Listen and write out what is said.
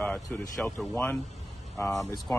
to the ShelterOne. It's going